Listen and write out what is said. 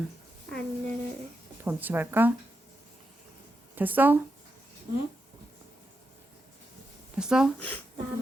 아니. 더 넣지 말까? 됐어? 응? 됐어?